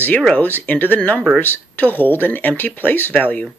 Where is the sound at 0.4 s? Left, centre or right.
Left.